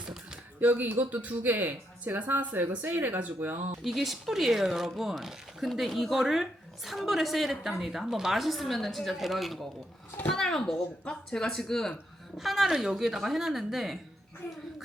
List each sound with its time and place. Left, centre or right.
0.0 s a sound: centre
0.6 s speech: right
3.8 s speech: centre